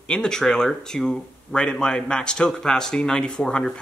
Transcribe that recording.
in the trailer to right at my max tow capacity, 9,400